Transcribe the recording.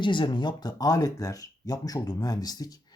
Cezeri'nin yaptığı aletler, yapmış olduğu mühendislik.